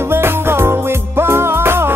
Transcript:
And gone with Paul.